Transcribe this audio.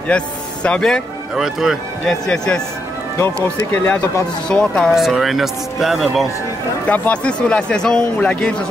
Yes, ça va bien? Ah ouais, toi? Yes. Donc, on sait que les Habs ont perdu ce soir. Sur un hostie de temps, mais bon. T'as passé sur la saison ou la game ce soir?